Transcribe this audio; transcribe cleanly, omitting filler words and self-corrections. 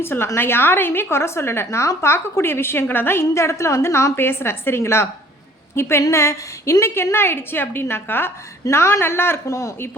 சொல்லலாம். நான் யாரையுமே குறை சொல்லலை. நான் பார்க்கக்கூடிய விஷயங்களை தான் இந்த இடத்துல வந்து நான் பேசுகிறேன், சரிங்களா? இப்போ என்ன, இன்றைக்கி என்ன ஆயிடுச்சு அப்படின்னாக்கா, நான் நல்லா இருக்கணும். இப்போ.